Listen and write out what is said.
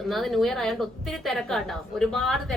ഒന്നാമത് new year ആയതുകൊണ്ട് ഒത്തിരി തിരക്കാട്ടോ, ഒരുപാട്.